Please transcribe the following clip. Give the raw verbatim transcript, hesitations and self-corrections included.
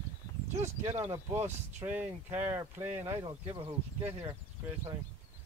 Just get on a bus, train, car, plane, I don't give a hoot. Get here, it's a great time.